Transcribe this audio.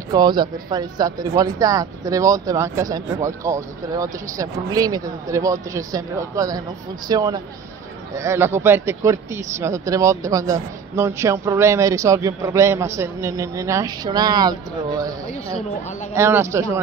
Qualcosa per fare il salto di qualità, tutte le volte manca sempre qualcosa, tutte le volte c'è sempre un limite, tutte le volte c'è sempre qualcosa che non funziona, la coperta è cortissima, tutte le volte quando non c'è un problema e risolvi un problema se ne nasce un altro. È una stagione.